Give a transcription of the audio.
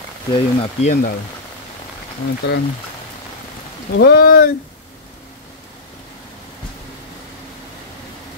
Aquí hay una tienda. Vamos a entrar. ¡Uy!